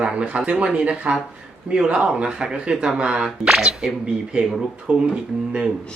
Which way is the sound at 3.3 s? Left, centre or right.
Centre.